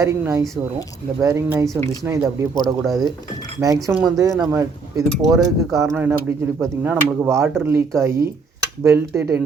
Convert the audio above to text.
Bearing noise வரும். இந்த bearing noise வந்துச்சுன்னா இது அப்படியே போடக்கூடாது. மேக்ஸிமம் வந்து நம்ம இது போகிறதுக்கு காரணம் என்ன அப்படின்னு சொல்லி பார்த்திங்கன்னா, நம்மளுக்கு வாட்டர் லீக் ஆகி பெல்ட்டு.